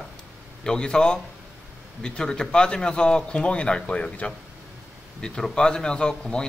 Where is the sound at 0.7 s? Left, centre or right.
Centre.